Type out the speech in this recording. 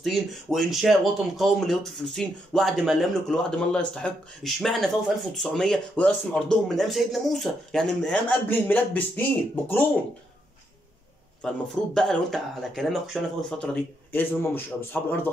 وانشاء وطن قومي ليهود في فلسطين، وعد من لا يملك الوعد من لا يستحق. اشمعنى فاقوا في 1900 وهي أصلا أرضهم من أيام سيدنا موسى، يعني من أيام قبل الميلاد بسنين بقرون. فالمفروض بقى لو انت على كلامك اشمعنى فاقوا الفترة دي؟ إذا هم مش أصحاب الأرض.